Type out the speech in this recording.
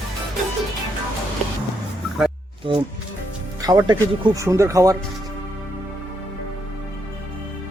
তো খাবারটা খেয়েছি, খুব সুন্দর খাবার।